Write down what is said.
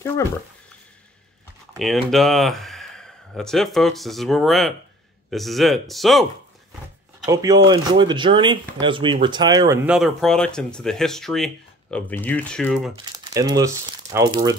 Can't remember. And that's it, folks. This is where we're at. This is it. So, hope you all enjoy the journey as we retire another product into the history of the YouTube endless algorithm.